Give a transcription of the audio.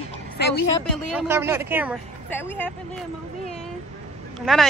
Say we helping Leah. I'm covering up the camera. Say we helping Leah move in. Nana.